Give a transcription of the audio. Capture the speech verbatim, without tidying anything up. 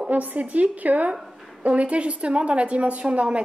On s'est dit qu'on était justement dans la dimension normative.